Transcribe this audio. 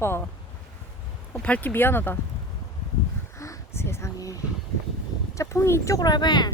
봐. 밝기 미안하다. 세상에. 자, 퐁이 이쪽으로 와봐.